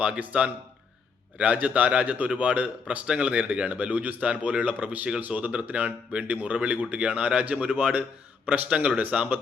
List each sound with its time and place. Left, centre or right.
0.0 s a man's voice: right
8.4 s a man's voice: right